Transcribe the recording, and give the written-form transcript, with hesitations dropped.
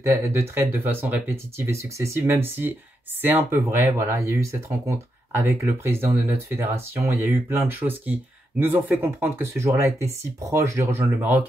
De traite de façon répétitive et successive, même si c'est un peu vrai. Voilà, il y a eu cette rencontre avec le président de notre fédération, il y a eu plein de choses qui nous ont fait comprendre que ce joueur-là était si proche de rejoindre le Maroc.